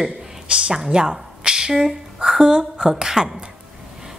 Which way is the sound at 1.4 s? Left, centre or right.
Right.